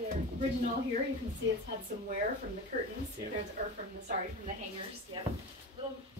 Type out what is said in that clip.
The original here, you can see it's had some wear from the curtains, or from the, sorry, from the hangers. Yep. Little.